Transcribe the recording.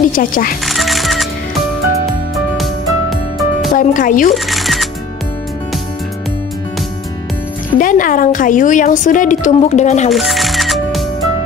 Dicacah. Lem kayu dan arang kayu yang sudah ditumbuk dengan halus.